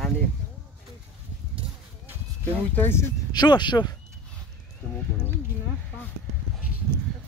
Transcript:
Can we taste it? Sure. איזה גינה יפה.